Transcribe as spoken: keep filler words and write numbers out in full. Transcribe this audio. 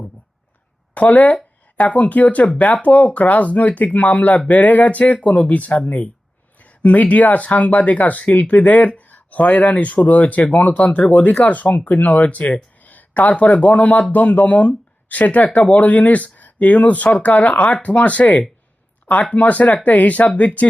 ফলে এখন কি হচ্ছে, ব্যাপক রাজনৈতিক মামলা বেড়ে গেছে, কোনো বিচার নেই। মিডিয়া, সাংবাদিক আর শিল্পীদের হয়রানি শুরু হয়েছে, গণতান্ত্রিক অধিকার সংকীর্ণ হয়েছে। তারপরে গণমাধ্যম দমন, সেটা একটা বড় জিনিস। ইউনূস সরকার আট মাসে আট মাসের একটা হিসাব দিচ্ছি।